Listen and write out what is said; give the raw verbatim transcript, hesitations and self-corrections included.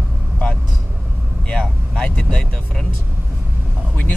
But yeah, night and day difference. Uh, when you